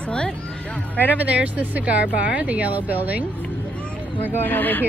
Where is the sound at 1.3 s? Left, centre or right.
Right.